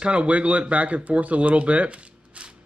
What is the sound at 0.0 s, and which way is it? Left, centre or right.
Speech, right.